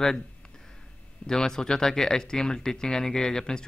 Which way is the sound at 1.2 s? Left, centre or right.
Centre.